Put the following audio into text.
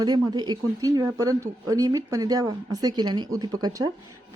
मध्ये मध्ये एकूण 3 वेळा, परंतु अनियमितपणे द्यावा. असे केल्याने उद्दीपकाच्या.